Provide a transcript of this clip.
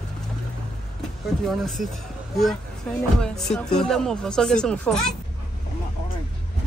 Where do you wanna sit? Here? Anywhere. Sit there. Move. So get some four.